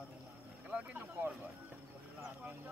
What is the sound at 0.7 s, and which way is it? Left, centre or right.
Speech, centre.